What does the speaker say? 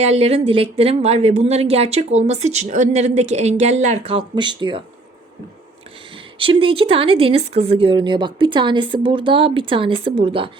Hayallerin, dileklerin var ve bunların gerçek olması için önlerindeki engeller kalkmış diyor. Şimdi iki tane deniz kızı görünüyor. Bak, bir tanesi burada, bir tanesi burada.